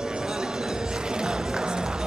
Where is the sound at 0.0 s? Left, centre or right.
Centre.